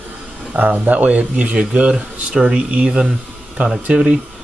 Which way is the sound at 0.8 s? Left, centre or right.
Right.